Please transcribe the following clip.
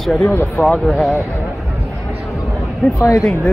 I think it was a Frogger hat. I didn't find anything.